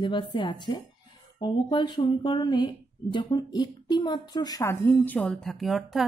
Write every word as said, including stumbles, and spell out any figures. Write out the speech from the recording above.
সিলেবাসে আছে। অবকল সমীকরণে যখন একটি মাত্র স্বাধীন চল থাকে, অর্থাৎ।